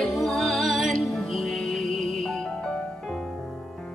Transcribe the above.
One.